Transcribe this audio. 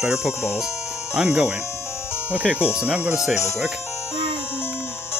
Better Pokeballs. I'm going. Okay, cool. So now I'm going to save real quick.